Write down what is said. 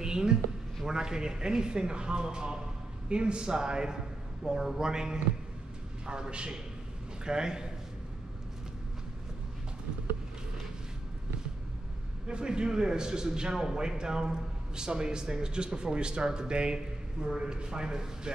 Clean, and we're not going to get anything hung up inside while we're running our machine, okay? If we do this, just a general wipe down of some of these things just before we start the day, we're going to find that